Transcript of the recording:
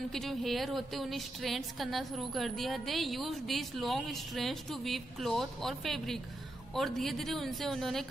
उनके जो हेयर होते हैं उन्हें स्ट्रैंड्स करना शुरू कर दिया। They use this long strands to weave cloth और फैब्रिक। और धीरे धीरे उनसे उन्होंने।